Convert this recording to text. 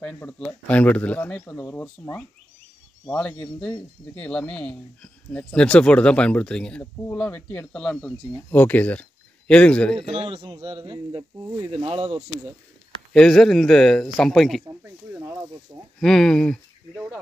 பயன்படுத்தலை. எல்லாமே இப்போ இந்த ஒரு வருஷமாக வாழைக்கு இருந்து இதுக்கு எல்லாமே நெட்சஃபோடு தான் பயன்படுத்துகிறீங்க. இந்த பூவெல்லாம் வெட்டி எடுத்துடலான்ட்டு இருந்துச்சுங்க. Okay sir. எதுங்க சார்? எத்தனை வருஷங்க சார் இது? இந்த பூ இது 4வது வருஷம் சார். எது சார் இந்த சம்பங்கி? சம்பங்கி பூ இது 4வது வருஷம். ம். இதை விட.